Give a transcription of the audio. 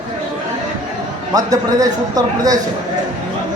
Madhya Pradesh, Uttar Pradesh.